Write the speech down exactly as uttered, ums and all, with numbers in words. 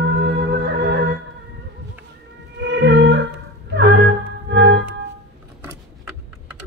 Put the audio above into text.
(no speech)